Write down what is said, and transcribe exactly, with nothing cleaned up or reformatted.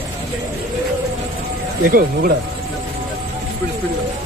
ఎక్కువ నువ్వు కూడా.